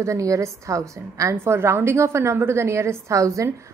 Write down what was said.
To the nearest thousand. And for rounding off a number to the nearest thousand,